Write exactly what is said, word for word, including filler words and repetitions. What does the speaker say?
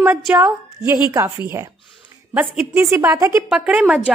मत जाओ, यही काफी है। बस इतनी सी बात है कि पकड़े मत जाओ।